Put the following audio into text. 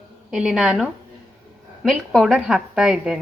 ಇಲ್ಲಿ ನಾನು milk powder ಹಾಕ್ತಾ ಇದ್ದೇನೆ.